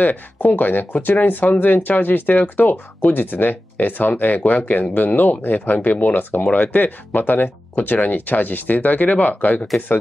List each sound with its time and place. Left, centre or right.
0.0 s speech: left